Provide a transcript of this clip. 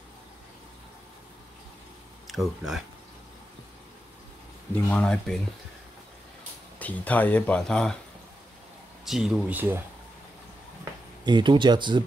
好，来，另外那边体态也把它记录一下，因为拄则直。